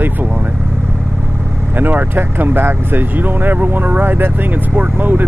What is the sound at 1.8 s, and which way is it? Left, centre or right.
Speech, right.